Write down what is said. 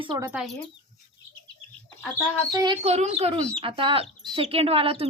सोडत आहे. आता असं हे करून करून आता सेकंडवाला तुम्ही.